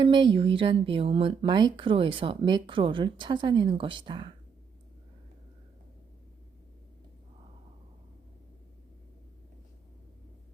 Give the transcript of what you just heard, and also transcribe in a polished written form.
삶의 유일한 배움은 마이크로에서 매크로를 찾아내는 것이다.